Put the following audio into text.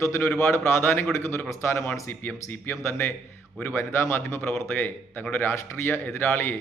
ഒരുപാട് പ്രാധാന്യം കൊടുക്കുന്ന ഒരു പ്രസ്ഥാനമാണ് CPM. CPM തന്നെ ഒരു വനിതാ മാധ്യമ പ്രവർത്തകയെ, തങ്ങളുടെ രാഷ്ട്രീയ എതിരാളിയെ